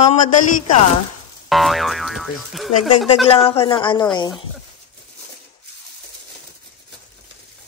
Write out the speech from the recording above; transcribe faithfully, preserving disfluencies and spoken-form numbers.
Madali ka. Nagdagdag lang ako ng ano eh.